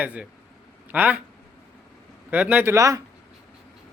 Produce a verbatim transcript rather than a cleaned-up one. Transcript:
हा, कळत नाही तुला?